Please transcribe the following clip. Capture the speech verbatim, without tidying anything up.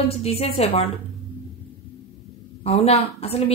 తీసేసేవాళ్ళు. అవునా? అసలు మీ